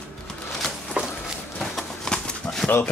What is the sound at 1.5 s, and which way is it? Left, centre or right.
Bird, centre.